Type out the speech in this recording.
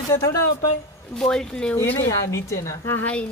થોડા અપાય. બોલ્ટ ને એવું છે. એ નહીં, આ નીચેના. હા.